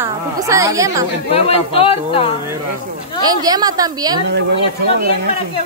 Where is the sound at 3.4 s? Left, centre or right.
Centre.